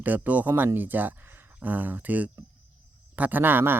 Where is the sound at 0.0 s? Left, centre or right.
Right.